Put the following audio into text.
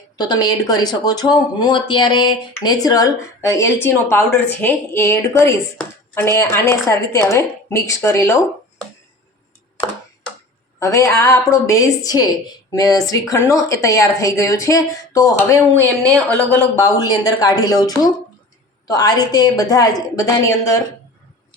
તો તમે એડ કરી શકો છો. હું અત્યારે નેચરલ એલચીનો પાવડર છે એ એડ કરીશ અને આને સારી રીતે હવે મિક્સ કરી લઉં. હવે આ આપણો બેઝ છે શ્રીખંડનો, એ તૈયાર થઈ ગયો છે. તો હવે હું એમને અલગ અલગ બાઉલની અંદર કાઢી લઉં છું. તો આ રીતે બધાની અંદર.